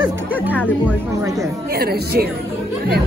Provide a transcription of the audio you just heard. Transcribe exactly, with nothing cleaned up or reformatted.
That's, that's Kylie boyfriend right there. Yeah, that's Jerry.